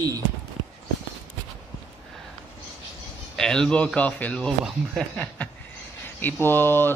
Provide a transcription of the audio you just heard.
Elbow cough, elbow bump. இப்போது.